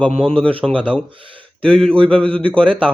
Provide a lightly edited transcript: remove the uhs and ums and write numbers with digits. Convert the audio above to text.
বা মন্দনের সংজ্ঞা দাও। তো ওইভাবে যদি করে।